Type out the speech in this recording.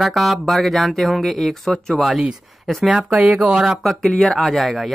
का आप वर्ग जानते होंगे 144। इसमें आपका एक और आपका क्लियर आ जाएगा।